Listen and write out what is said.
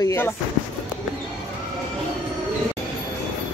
चला.